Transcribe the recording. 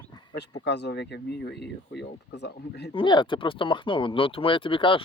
Бач, показував, як я вмію, і хуйово показав, блядь. Ні, ти просто махнув. Ну тому я тобі кажу,